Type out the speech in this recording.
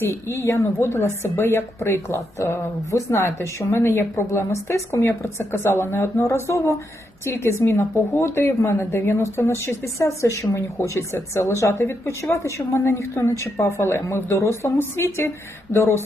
І я наводила себе як приклад. Ви знаєте, що в мене є проблеми з тиском, я про це казала неодноразово. Тільки зміна погоди, в мене 90 на 60, все, що мені хочеться, це лежати, відпочивати, щоб мене ніхто не чіпав. Але ми в дорослому світі, доросла.